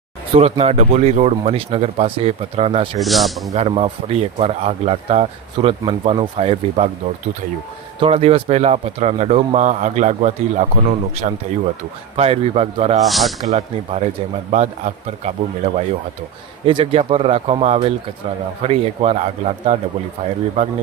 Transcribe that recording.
સુરતના ડભોલી રોડ મનીષનગર પાસે પતરાના શેડના ભંગારમાં ફરી એકવાર આગ લાગતા સુરત મનપાનું ફાયર વિભાગ દોડતું થયું. થોડા દિવસ પહેલા પતરાના ડોમમાં આગ લાગવાથી લાખોનું નુકસાન થયું હતું. ફાયર વિભાગ દ્વારા 8 કલાકની ભારે જહેમત બાદ આગ પર કાબૂ મેળવાયો હતો. એ જગ્યા પર રાખવામાં આવેલ કચરામાં ફરી એકવાર આગ લાગતા ડભોલી ફાયર વિભાગની